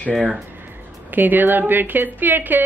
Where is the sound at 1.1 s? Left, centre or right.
Right.